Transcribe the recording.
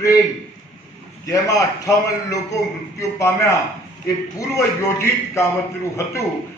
Train જેમાં 58 લોકો મૃત્યુ પામ્યા એ પૂર્વ યોજિત કાવતરું હતું.